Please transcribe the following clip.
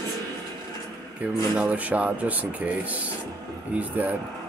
Give him another shot just in case. He's dead.